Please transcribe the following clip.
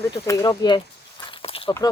Tutaj robię po prostu.